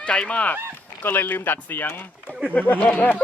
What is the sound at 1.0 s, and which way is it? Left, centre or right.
Speech, left.